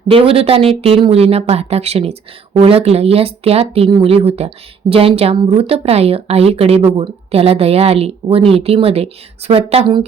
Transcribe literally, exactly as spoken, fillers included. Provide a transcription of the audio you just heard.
देवदूताने तीन मुलींना पाहता क्षणीच ओळखलं, याच त्या तीन मुली होत्या ज्यांच्या मृतप्राय आईकडे बघून त्याला दया आली व नियतीमध्ये स्वतःहून.